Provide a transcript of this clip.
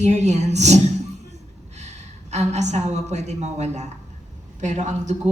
Experience, ang asawa pwede mawala. Pero ang dugo